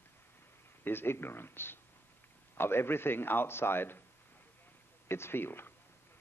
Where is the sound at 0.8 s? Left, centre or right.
Left.